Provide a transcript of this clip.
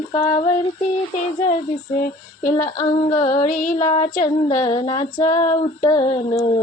मुखावरती तेज दिसे, तिला अंगळीला चंदनाचं उटण.